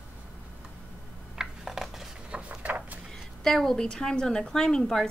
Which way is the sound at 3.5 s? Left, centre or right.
Centre.